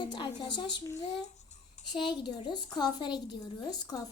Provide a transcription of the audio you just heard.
Evet arkadaşlar, şimdi şeye gidiyoruz. Kuaföre gidiyoruz. Kuaför.